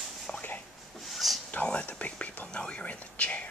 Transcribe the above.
Okay. Don't let the big people know you're in the chair.